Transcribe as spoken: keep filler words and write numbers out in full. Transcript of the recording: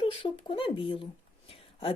шубку на білу. А